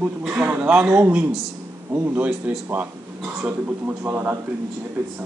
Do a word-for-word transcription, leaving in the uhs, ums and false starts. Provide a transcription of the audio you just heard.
Multivalorado ou um índice. um, dois, três, quatro. Se o atributo multivalorado permite repetição.